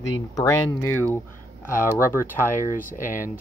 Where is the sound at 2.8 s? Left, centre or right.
Left.